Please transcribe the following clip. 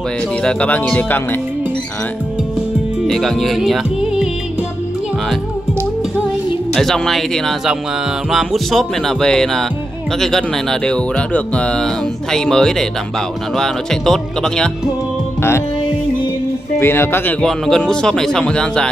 Về thì đây các bác nhìn thấy căng này. Đấy. Thế căng như hình nhá. Đấy. Đấy, dòng này thì là dòng loa mút xốp nên là về là các cái gân này là đều đã được thay mới để đảm bảo là loa nó chạy tốt các bác nhá. Đấy. Vì là các cái con gân mút xốp này sau một thời gian dài.